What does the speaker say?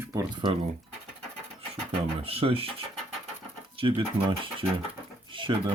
W portfelu szukamy 6, 19, 7.